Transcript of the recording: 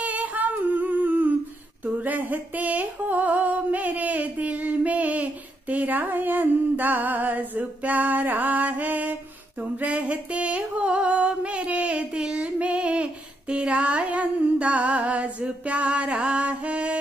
हम। तू रहते हो मेरे दिल में, तेरा अंदाज प्यारा है। तुम रहते हो मेरे दिल में, तेरा अंदाज प्यारा है।